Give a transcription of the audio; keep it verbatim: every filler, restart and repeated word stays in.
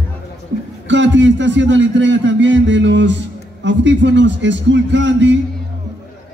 Katy está haciendo la entrega también de los audífonos Skull Candy.